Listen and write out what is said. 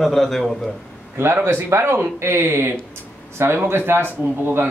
Tras de otra. Claro que sí. Varón, sabemos que estás un poco cansado.